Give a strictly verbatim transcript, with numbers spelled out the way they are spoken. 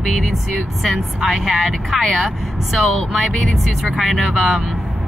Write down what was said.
Bathing suit since I had Kaya, so my bathing suits were kind of um,